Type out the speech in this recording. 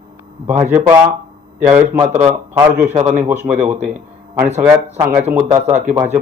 भाजपा यावेळेस मात्र फार जोशात आणि होशमध्ये होते. आणि सगळ्यात सांगायचा मुद्दा असा की भाजप.